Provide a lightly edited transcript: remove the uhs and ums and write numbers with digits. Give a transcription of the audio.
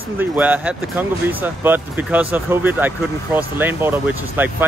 Where I had the Congo visa, but because of COVID I couldn't cross the land border, which is like 5